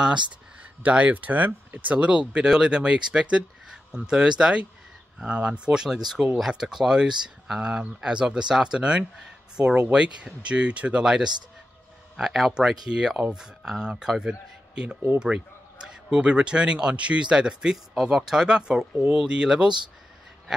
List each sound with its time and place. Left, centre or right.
0.8 s speech: right